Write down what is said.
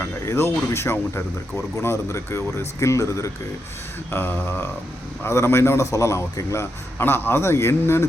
ஏதோ ஒரு விஷயம் அவங்ககிட்ட இருந்திருக்கு, ஒரு குணம் இருந்திருக்கு, ஒரு ஸ்கில் இருந்திருக்கு. அதை நம்ம என்ன வேணால் சொல்லலாம், ஓகேங்களா? ஆனால் அதை என்னன்னு